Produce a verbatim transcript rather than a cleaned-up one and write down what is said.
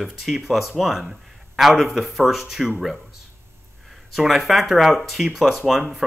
Of t plus one out of the first two rows. So when I factor out t plus one from